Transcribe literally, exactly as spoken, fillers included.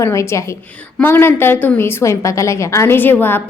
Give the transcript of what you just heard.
बनवायची आहे. मग नंतर तुम्ही स्वयंपाकाला घ्या. आणि जेव्हा.